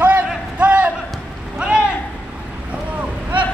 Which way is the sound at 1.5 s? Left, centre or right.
Centre.